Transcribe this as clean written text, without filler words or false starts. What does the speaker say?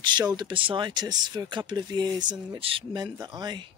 Shoulder bursitis for a couple of years, and which meant that I